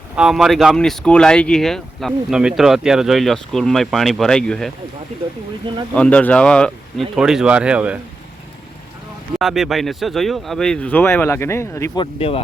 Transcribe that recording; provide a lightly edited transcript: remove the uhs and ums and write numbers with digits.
આ અમારી ગામની સ્કૂલ આવી ગઈ છે. મિત્રો, અત્યારે જોઈ લો, સ્કૂલમાં પાણી ભરાઈ ગયું છે. અંદર જવાની થોડી જ વાર છે હવે. આ બે ભાઈને છે, જોયું? આ ભાઈ જોવા આવ્યા લાગે ને રિપોર્ટ દેવા.